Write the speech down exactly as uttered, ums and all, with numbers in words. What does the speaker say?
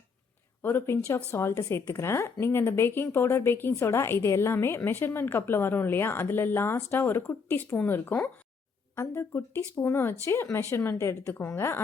ஒரு pinch of salt சேர்த்துக்கிறேன். நீங்கள் இந்த baking powder, baking soda இது எல்லாமே மெஷர்மெண்ட் கப்பில் வரும் இல்லையா, அதில் லாஸ்ட்டாக ஒரு குட்டி ஸ்பூன் இருக்கும். அந்த குட்டி ஸ்பூனை வச்சு மெஷர்மெண்ட் எடுத்துக்கோங்க.